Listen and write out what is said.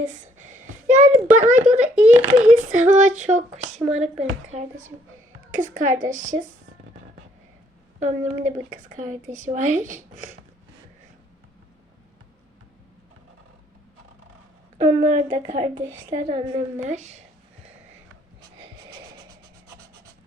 Yani bana göre iyi bir his ama çok şımarık benim kardeşim. Kız kardeşiz. Annemin de bir kız kardeşi var. Onlar da kardeşler, annemler.